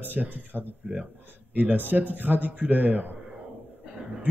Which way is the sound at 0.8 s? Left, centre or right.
Right.